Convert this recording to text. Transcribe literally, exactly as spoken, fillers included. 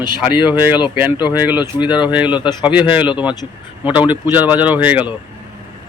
শাড়িও হয়ে গেল, প্যান্টও হয়ে গেল, চুড়িদারও হয়ে গেলো, তা সবই হয়ে গেলো তোমার চু- মোটামুটি পূজার বাজারও হয়ে গেল।